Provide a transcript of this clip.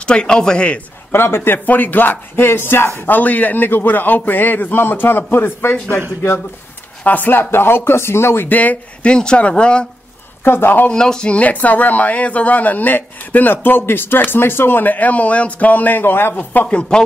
Straight overheads. But I bet that 40 Glock headshot, I leave that nigga with an open head. His mama trying to put his face back together. I slapped the hoe cause she know he dead. Didn't try to run, cause the hoe know she next. I wrap my hands around her neck. Then her throat gets stretched. Make sure when the MOMs come, they ain't gonna have a fucking post.